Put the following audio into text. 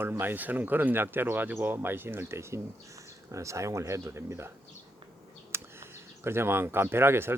많이 쓰는 그런 약재로 가지고 마이신을 대신 사용을 해도 됩니다. 그렇지만 간편하게 쓸.